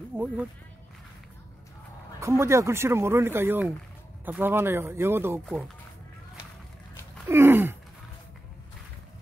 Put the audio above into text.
뭐 이거 캄보디아 글씨를 모르니까 영 답답하네요. 영어도 없고.